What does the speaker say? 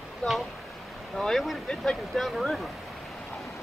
No, it'd take us down the river.